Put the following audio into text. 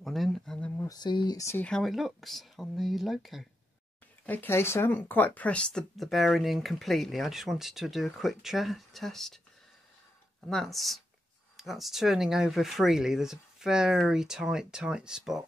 One in, and then we'll see how it looks on the loco. Okay, so I haven't quite pressed the bearing in completely. I just wanted to do a quick test, and that's turning over freely. There's a very tight, tight spot.